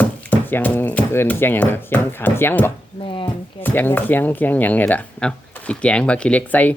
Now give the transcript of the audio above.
เคียงเอิ้นเคียงหยัง เคียงข้างเคียงบ่ แม่น เคียง เคียงหยังนี่ล่ะ เอ้า สิแกงผักขี้เหล็กใส่